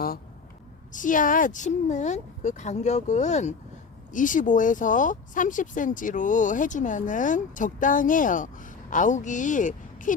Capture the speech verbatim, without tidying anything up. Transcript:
씨앗 심는 그 간격은 이십오에서 삼십 센티미터로 해주면은 적당해요. 아욱이 키